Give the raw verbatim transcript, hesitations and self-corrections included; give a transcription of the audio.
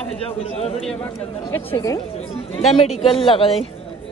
دا میډیکل لغه دی.